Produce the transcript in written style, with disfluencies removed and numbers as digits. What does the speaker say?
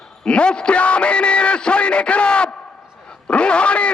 মুফতি আমিনের সৈনিকেরা রুহানি।